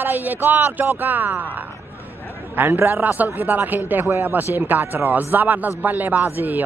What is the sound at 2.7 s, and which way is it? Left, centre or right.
Speech, right.